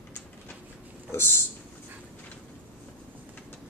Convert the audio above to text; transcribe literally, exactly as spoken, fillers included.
This.